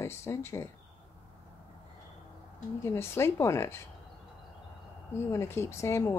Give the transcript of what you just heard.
Don't you? You're going to sleep on it. You want to keep Sam away.